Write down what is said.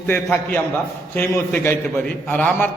থাকি আমরা সেই মুহূর্তে গাইতে পারি। আর আমার।